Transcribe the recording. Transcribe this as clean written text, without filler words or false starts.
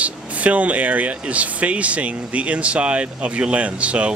Film area is facing the inside of your lens. So